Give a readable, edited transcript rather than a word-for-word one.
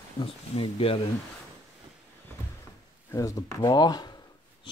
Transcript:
Let me get in. Here's the bar.